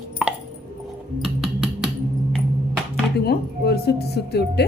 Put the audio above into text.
இதுவும் ஒரு சுற்று சுற்றி விட்டு.